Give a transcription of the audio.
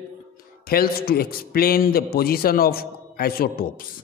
fails to explain the position of isotopes.